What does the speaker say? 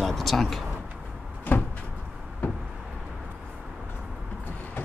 The tank.